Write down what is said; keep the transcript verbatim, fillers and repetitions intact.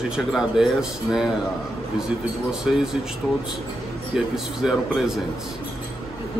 A gente agradece, né, a visita de vocês e de todos que aqui se fizeram presentes.